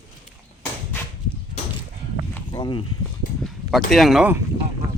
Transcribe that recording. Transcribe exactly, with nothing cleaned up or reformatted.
ของ ปักเตียงเนาะ.